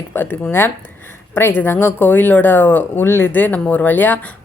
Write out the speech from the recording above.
பார்த்துக்கோங்க. அப்புறம் இது தாங்க கோயிலோட உள் இது. நம்ம ஒரு வழியாக.